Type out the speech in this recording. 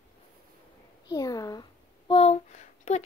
Yeah. Well, but